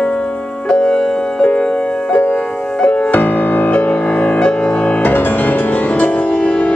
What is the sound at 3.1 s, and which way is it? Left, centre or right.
Music, left.